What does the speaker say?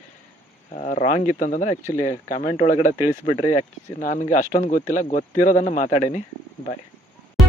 Wrong ಇತ್ತಂತಂದ್ರೆ actually comment ಒಳಗಡೆ ತಿಳಿಸ್ಬಿಡ್ರಿ. ನನಗೆ ಅಷ್ಟೊಂದು ಗೊತ್ತಿಲ್ಲ, ಗೊತ್ತಿರೋದನ್ನು ಮಾತಾಡೇನಿ. ಬಾಯ್.